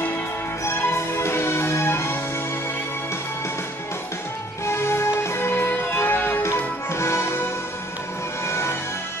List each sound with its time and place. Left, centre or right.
0.7 s music: left
4.6 s music: left
6.4 s music: left
8.5 s music: left